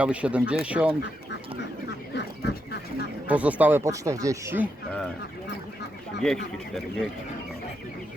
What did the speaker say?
Biały 70. Pozostałe po 40. Tak. 30, 40. No.